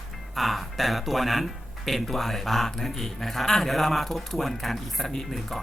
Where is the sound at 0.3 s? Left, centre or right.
Centre.